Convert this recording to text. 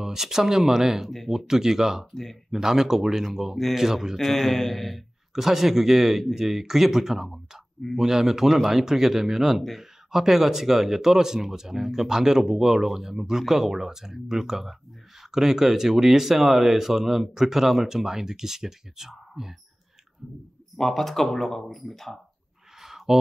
13년 만에 오뚜기가 남의 거 물리는 거 기사 보셨죠? 네. 사실 그게 이제 그게 불편한 겁니다. 뭐냐면 돈을 많이 풀게 되면은 화폐 가치가 이제 떨어지는 거잖아요. 그럼 반대로 뭐가 올라가냐면 물가가 올라가잖아요. 물가가. 그러니까 이제 우리 일생활에서는 불편함을 좀 많이 느끼시게 되겠죠. 예. 뭐 아파트값 올라가고 이런 게 다.